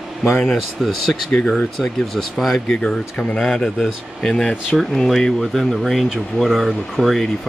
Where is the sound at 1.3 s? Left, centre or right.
Centre.